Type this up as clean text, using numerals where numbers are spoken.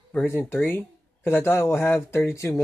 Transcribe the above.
version 3, because I thought it will have 32